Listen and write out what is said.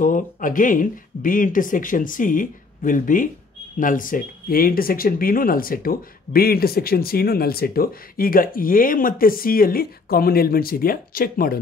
So again B intersection C will be null set. A intersection ಬಿನೂ null set, B intersection ಸಿನೂ null set. ಈಗ A ಮತ್ತು ಸಿಯಲ್ಲಿ common elements ಇದೆಯಾ check ಮಾಡೋಣ.